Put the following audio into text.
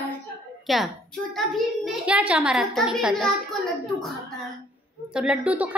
क्या? छोटा भीम में क्या चामा रात को नहीं खाता? रात को लड्डू खाता है। तो लड्डू तो खा।